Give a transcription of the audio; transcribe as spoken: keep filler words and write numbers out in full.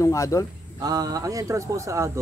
Yung adult? Ah, ang entrance po sa adult.